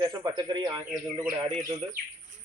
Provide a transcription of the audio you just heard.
ശേഷം പച്ചക്കറി ഇതിന്റെ കൂടെ ആഡ് ചെയ്തിട്ടുണ്ട്.